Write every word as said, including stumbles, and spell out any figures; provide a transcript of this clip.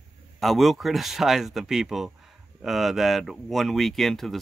I will criticize the people uh, that one week into the